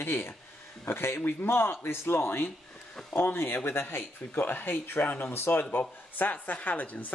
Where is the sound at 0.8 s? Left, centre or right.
Left.